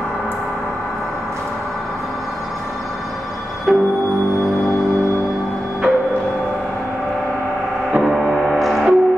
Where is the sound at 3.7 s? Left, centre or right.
Centre.